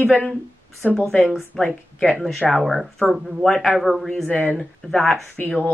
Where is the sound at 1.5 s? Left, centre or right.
Centre.